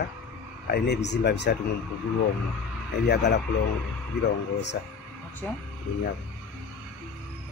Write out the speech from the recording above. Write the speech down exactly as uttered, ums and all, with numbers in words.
Alina ebizimba bisatu mu kugulu omwo, naye byagala kubirongoosa. Otyo. Nnyabo.